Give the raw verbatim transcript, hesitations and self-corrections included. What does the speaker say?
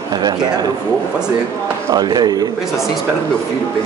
É verdade. Quero, eu vou, vou fazer. Olha aí. Eu penso assim, espero que meu filho pense.